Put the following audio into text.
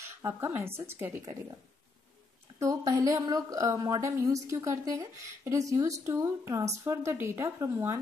आपका message carry करेगा। तो पहले हम लोग मॉडेम यूज़ क्यों करते हैं? It is use to transfer the data from one